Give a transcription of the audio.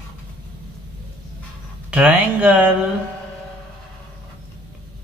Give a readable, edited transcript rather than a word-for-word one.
Triangle.